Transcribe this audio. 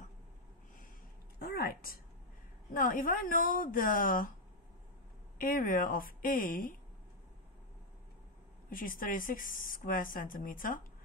Alright, now if I know the area of A, which is 36 square centimeter,